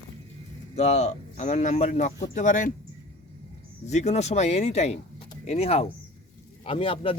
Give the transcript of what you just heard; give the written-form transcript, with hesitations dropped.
তো আমার নাম্বারে নক করতে পারেন যে কোনো সময়, any time, any how. আমি আপনাদের।